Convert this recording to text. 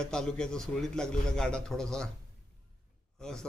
तालुक्याचा सुरळीत लागलेला गाडा थोडासा.